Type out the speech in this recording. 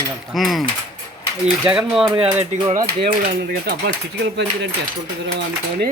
ఈ జగన్మోహన్ రెడ్డి కూడా దేవుడు అన్నాడు కదా, అబ్బా చిటికల పందిరి అంటే ఎట్లుంటుందిరా అనుకొని.